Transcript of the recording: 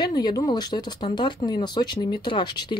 Я думала, что это стандартный носочный метраж 4